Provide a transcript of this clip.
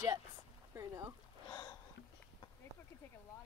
Jets right now. Bigfoot could take a lot.